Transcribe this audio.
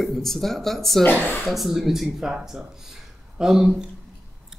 So that's a limiting factor.